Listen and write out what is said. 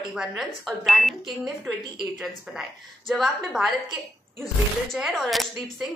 41 run और Brandon king ने 28 run बनाए। जवाब में भारत के युजवेंद्र चहल और अर्शदीप सिंह।